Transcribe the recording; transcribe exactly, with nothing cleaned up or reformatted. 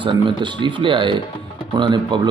सन में तशरीफ़ ले आए। उन्होंने पब्लिक।